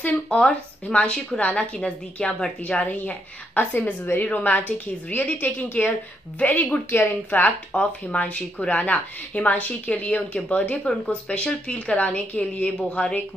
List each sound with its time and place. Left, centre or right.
0.0 s a woman's voice: left